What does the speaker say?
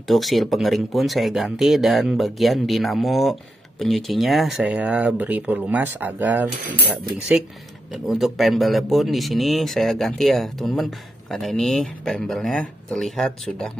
Untuk seal pengering pun saya ganti, dan bagian dinamo penyucinya saya beri pelumas agar tidak beringsik. Dan untuk pembelnya pun di sini saya ganti ya teman-teman, karena ini pembelnya terlihat sudah